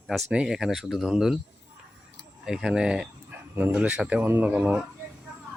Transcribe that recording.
গাছ নেই, এখানে শুধু ধুন্দুল। এখানে ধুন্দুলের সাথে অন্য কোনো।